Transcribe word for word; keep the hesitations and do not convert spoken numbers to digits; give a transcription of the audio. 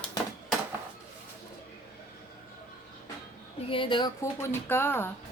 이게 내가 구워보니까.